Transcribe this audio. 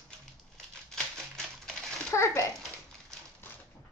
Perfect.